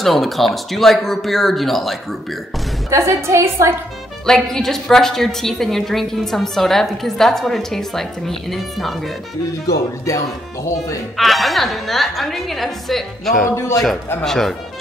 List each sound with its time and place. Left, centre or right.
0.0 s a woman's voice: centre
2.9 s a woman's voice: right
4.3 s a woman's voice: centre
10.0 s speech: left
11.1 s a woman's voice: centre